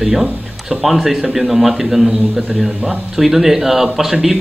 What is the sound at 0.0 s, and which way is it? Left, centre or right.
A man's voice, centre.